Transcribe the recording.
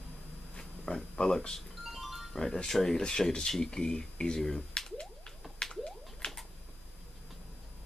Right, bollocks. Right, let's show you the cheeky easy room.